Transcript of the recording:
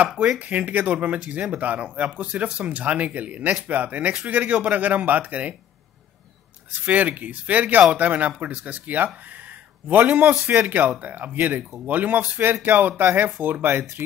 आपको एक हिंट के तौर पर मैं चीजें बता रहा हूं, आपको सिर्फ समझाने के लिए। नेक्स्ट पे आते हैं। नेक्स्ट फिगर के ऊपर अगर हम बात करें स्फीयर की, स्फीयर क्या होता है मैंने आपको डिस्कस किया। Volume of sphere क्या होता है, अब ये देखो volume of sphere क्या होता है, 4/3।